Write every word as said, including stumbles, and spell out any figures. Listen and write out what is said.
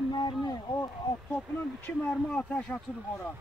Mərmi, o topunun iki mərmi atəş açırıq ora.